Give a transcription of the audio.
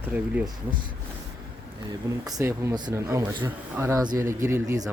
Arttırabiliyorsunuz. Bunun kısa yapılmasının amacı araziye de girildiği zaman.